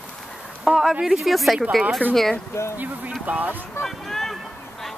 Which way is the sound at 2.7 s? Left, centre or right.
Right.